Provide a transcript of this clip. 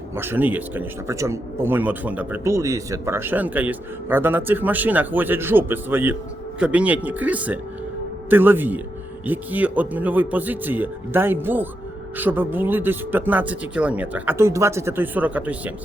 Машини є, конечно. Причому, по-моєму, від фонду Притули є, від Порошенка є. Правда, на цих машинах возять жопи свої кабінетні криси, тилові, які від нульової позиції, дай Бог, щоб були десь в 15 кілометрах, а то й 20, а то й 40, а то й 70.